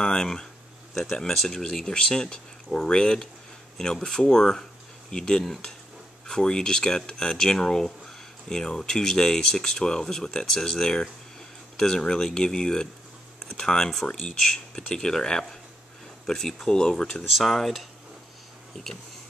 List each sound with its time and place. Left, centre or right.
0.0 s speech: centre
1.3 s speech: centre
11.7 s a sound: centre
12.3 s speech: centre
17.3 s speech: centre